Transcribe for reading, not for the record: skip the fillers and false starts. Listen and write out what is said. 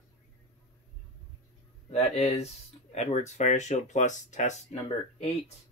That is Edwards Fireshield Plus test number 8.